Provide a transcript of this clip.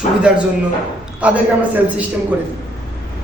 সুবিধার জন্য তাদেরকে আমরা সেলফ সিস্টেম করে দিই।